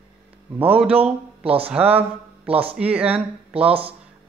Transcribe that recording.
Modal plus have plus en plus.